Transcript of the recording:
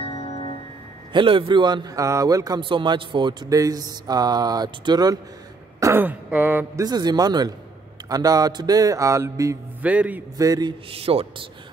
Hello everyone, welcome so much for today's tutorial. This is Emmanuel, and today I'll be very, very short.